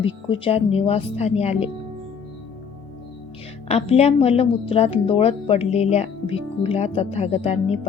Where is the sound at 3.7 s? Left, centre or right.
Centre.